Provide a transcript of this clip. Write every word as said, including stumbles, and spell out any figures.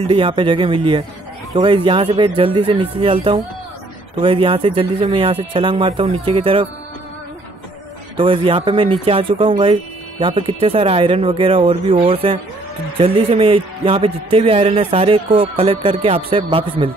यहाँ पे जगह मिली है। तो गाइस यहाँ से मैं जल्दी से नीचे चलता हूँ। तो गाइस यहाँ से जल्दी से मैं यहाँ से छलांग मारता हूँ नीचे की तरफ। तो गाइस यहाँ पे मैं नीचे आ चुका हूँ। गाइस यहाँ पे कितने सारे आयरन वगैरह और भी ओर्स हैं। तो जल्दी से मैं यहाँ पे जितने भी आयरन है सारे को कलेक्ट करके आपसे वापस मिलता हूँ।